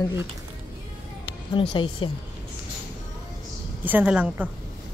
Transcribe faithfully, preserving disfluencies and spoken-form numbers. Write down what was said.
Eight. Anong size yan? Isa na lang to.